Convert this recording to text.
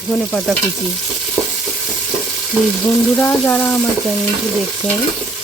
ধনে পাতা কুচি। প্লিজ বন্ধুরা, যারা আমার চ্যানেলটি দেখছেন,